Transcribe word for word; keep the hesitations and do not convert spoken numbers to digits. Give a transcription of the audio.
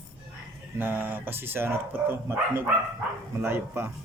Na kasi sa ano pa to, Matnog, malayo pa.